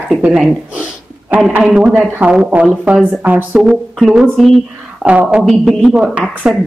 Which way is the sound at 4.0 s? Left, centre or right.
Centre.